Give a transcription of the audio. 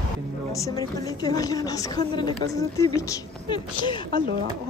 Sembra quelli che vogliono nascondere le cose sotto i bicchieri. Allora, ho